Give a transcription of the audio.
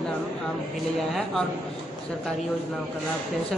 नाम भी नहीं आया है और सरकारी योजनाओं का लाभ, पेंशन।